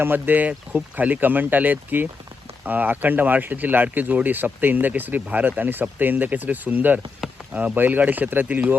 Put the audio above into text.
त्यामध्ये खूप खाली कमेंट आले आहेत की अखंड महाराष्ट्राची लाडकी जोडी सप्त हिंदकेसरी भारत आणि सप्त हिंदकेसरी सुंदर, बैलगाडी क्षेत्रातील युवक.